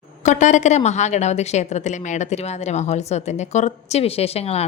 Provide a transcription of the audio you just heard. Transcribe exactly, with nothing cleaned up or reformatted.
കൊട്ടാരക്കര മഹാഗണപതി ക്ഷേത്രത്തിലെ മേടത്തിരുവാതിര മഹോത്സവത്തിന്റെ കുറച്ച് വിശേഷങ്ങളാണ്.